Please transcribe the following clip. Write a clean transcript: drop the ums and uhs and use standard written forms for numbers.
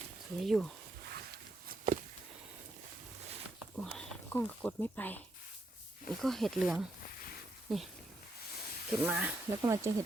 สวยอยู่ โอ้ยกล้องก็กดไม่ไป นี่ก็เห็ดเหลือง นี่ เก็บมาแล้วก็มาเจอเห็ด